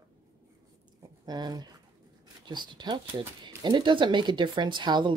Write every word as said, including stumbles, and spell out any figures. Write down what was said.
Then just attach it. And it doesn't make a difference how the